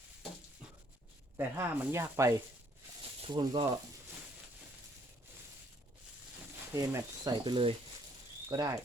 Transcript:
แต่ถ้ามันยากไป ทุกคนก็ เทแมทใส่ไปเลย ก็ได้